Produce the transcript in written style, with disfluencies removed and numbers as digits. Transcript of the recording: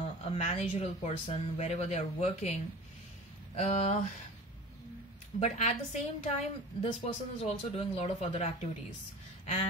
a managerial person wherever they are working. But at the same time, this person is also doing a lot of other activities. And